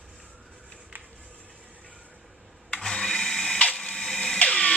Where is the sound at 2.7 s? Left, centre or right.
Centre.